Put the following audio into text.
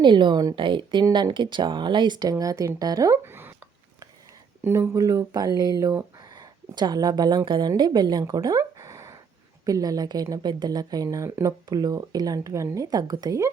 నిల్వ ఉంటాయి. తినడానికి చాలా ఇష్టంగా తింటారు. నువ్వులు, పల్లీలు చాలా బలం కదండి. బెల్లం కూడా పిల్లలకైనా పెద్దలకైనా నొప్పులు ఇలాంటివన్నీ తగ్గుతాయి.